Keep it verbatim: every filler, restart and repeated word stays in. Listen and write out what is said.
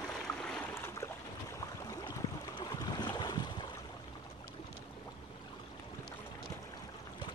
(no speech)